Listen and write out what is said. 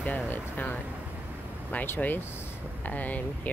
Go. It's not my choice. I'm here.